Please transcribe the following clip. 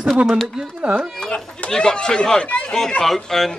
The woman that you know. You got two Hopes, Bob Hope and